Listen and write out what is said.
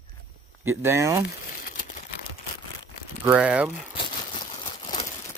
Get down, grab.